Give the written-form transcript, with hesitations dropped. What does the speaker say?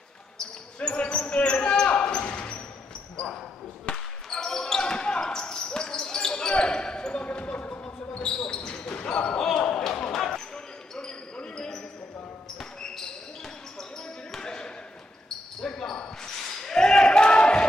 3 sekundy.